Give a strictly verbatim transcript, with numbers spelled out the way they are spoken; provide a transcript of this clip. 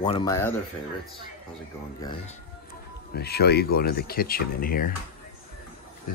One of my other favorites. How's it going, guys? I'm gonna show you going to the kitchen in here.